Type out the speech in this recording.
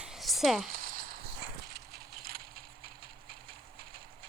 Все.